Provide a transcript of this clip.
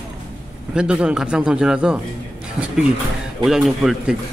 편도선 갑상선 지나서 저기 오장육부를.